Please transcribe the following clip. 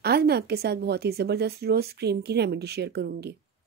आज मैं आपके साथ बहुत ही ज़बरदस्त रोज़ क्रीम की रेमेडी शेयर करूंगी।